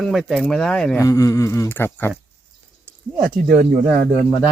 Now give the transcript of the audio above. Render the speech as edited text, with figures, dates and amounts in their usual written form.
ไม่แต่งไม่ได้เนี่ย อืมครับครับ เนี่ยที่เดินอยู่นะเดินมาได้